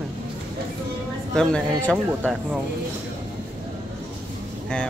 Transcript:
Tôm này ăn sống bồ tạt ngon.